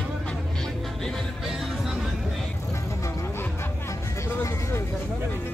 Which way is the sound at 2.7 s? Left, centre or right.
Left.